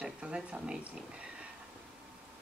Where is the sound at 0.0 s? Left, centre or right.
Centre.